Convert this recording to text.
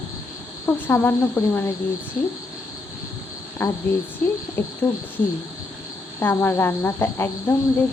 খুব সামান্য পরিমাণে দিয়েছি, আর দিয়েছি একটু ঘি। তা আমার রান্নাটা একদম রেডি।